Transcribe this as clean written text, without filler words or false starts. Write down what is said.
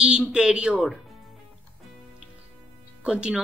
Interior. Continuamos.